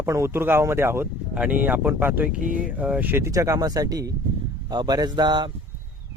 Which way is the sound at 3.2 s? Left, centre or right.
Right.